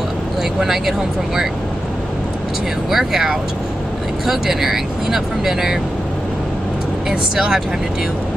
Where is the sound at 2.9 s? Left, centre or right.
Centre.